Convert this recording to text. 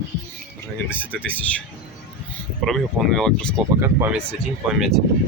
В районі 10 тисяч. Пробіг, повний електросклопакет, пам'ять сидінь, пам'ять.